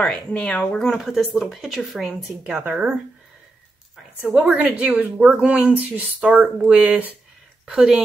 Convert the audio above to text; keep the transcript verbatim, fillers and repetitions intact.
All right, now we're gonna put this little picture frame together. All right, so what we're gonna do is we're going to start with putting